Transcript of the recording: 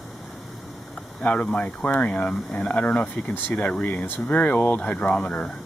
Out of my aquarium, and I don't know if you can see that reading. It's a very old hydrometer.